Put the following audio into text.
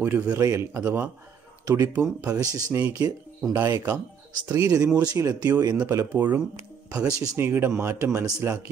ഒരു വിറയൽ അഥവാ തുടിപ്പും ഭഗശിശ്നയ്ക്ക് ഉണ്ടായേക്കാം. സ്ത്രീ രതിമൂർച്ചയിലെത്തിയോ എന്ന് പലപ്പോഴും ഭഗശിശ്നികയുടെ മാറ്റം മനസ്സിലാക്കി.